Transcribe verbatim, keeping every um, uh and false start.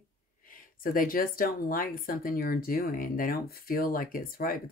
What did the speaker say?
So they just don't like something you're doing. They don't feel like it's right, but